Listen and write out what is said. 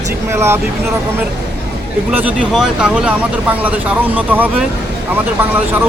বাণিজ্যিক মেলা, বিভিন্ন রকমের এগুলো যদি হয় তাহলে আমাদের বাংলাদেশ আরও উন্নত হবে, আমাদের বাংলাদেশ আরও।